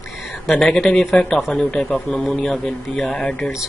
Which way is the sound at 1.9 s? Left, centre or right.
Centre.